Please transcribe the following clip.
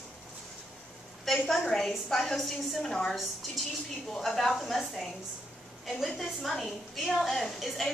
They fundraise by hosting seminars to teach people about the Mustangs. And with this money, BLM is